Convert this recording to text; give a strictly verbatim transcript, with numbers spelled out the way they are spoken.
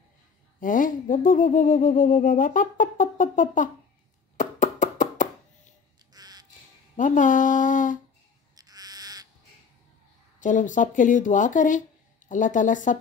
हैं बब्बू बब्बू बब्बू बब्बू बब्बा पप्पा पप्पा पप्पा मामा। चलो हम सबके लिए दुआ करें, अल्लाह ताला सब।